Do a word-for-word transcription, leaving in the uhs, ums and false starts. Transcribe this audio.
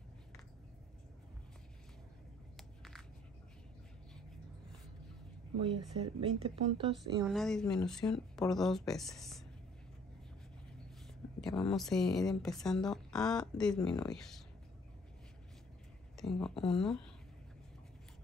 Voy a hacer veinte puntos y una disminución por dos veces. Ya vamos a ir empezando a disminuir. Tengo uno,